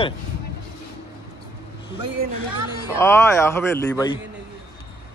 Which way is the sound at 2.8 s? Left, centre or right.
Centre.